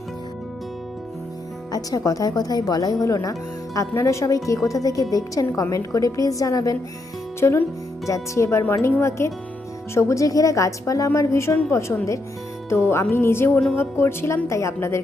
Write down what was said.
আচ্ছা, কথায় কথায় বলাই হলো না, আপনারা সবাই কে কোথা থেকে দেখছেন কমেন্ট করে প্লিজ জানাবেন। চলুন যাচ্ছি এবার মর্নিং ওয়াকে। সবুজে ঘেরা গাছপালা আমার ভীষণ পছন্দের, তো আমি নিজেও অনুভব করছিলাম, তাই আপনাদের।